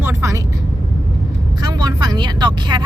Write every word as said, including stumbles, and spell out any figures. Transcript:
บนฝั่งนี้ ข้างบนฝั่งนี้ดอกแค